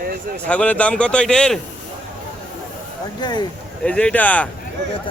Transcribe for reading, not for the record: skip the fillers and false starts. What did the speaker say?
ছাগলের দাম কত এটার? এই যে এটা।